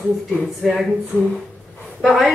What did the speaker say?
Ruft den Zwergen zu: Beeilt.